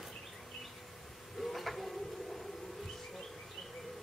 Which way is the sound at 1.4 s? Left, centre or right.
Centre.